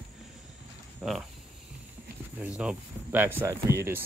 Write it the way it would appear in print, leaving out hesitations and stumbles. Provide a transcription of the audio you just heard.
Oh, there's no backside for you to